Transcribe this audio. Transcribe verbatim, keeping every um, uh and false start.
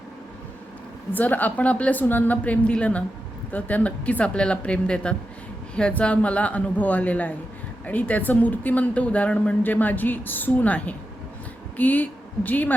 जर आपण आपल्या सुनांना प्रेम दिलं ना, तर त्या नक्कीच आपल्याला प्रेम देतात, ह्याचा मला अनुभव आलेला आहे. आणि त्याचं मूर्तिमंत उदाहरण म्हणजे माझी सून आहे की जी.